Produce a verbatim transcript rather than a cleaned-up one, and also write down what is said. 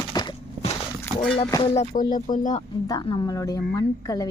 போல போல போல போல. இதுதான் நம்மளுடைய மண் கலவை.